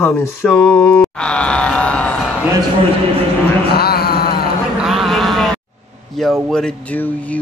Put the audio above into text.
Coming soon. Yo, what it do, you?